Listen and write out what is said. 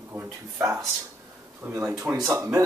I'm going too fast. It's only been like 20 something minutes.